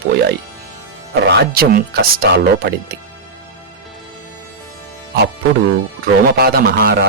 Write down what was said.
పోయాయి. రాజ్యం కష్టాల్లో పడింది. అప్పుడు రోమపాద మహారాజు.